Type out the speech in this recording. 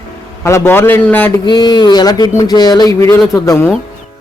అలా బోర్లు ఎండినాటికి ఎలా ట్రీట్మెంట్ చేయాలో ఈ వీడియోలో చూద్దాము.